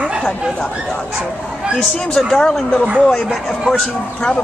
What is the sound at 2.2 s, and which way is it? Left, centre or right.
Speech, centre.